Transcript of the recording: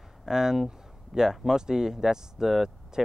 And yeah, mostly that's the tip.